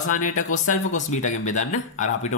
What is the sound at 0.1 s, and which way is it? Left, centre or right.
A man's voice, left.